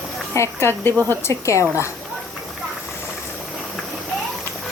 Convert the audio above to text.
এক কাক দেব হচ্ছে কেওড়া।